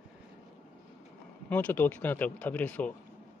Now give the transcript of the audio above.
もうちょっと大きくなったら食べれそう。